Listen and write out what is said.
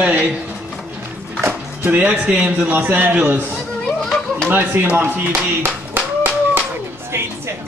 To the X Games in Los Angeles. You might see him on TV.